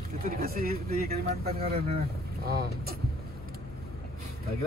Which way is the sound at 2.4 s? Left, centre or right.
Right.